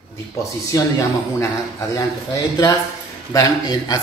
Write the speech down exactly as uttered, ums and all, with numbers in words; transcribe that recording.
Disposición, digamos, una adelante, otra detrás, van en,